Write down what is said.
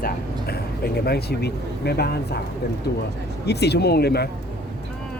จ้ะ เป็นไงบ้างชีวิตแม่บ้านสาวเต็มตัว24 ชั่วโมงเลยมะ ถ้า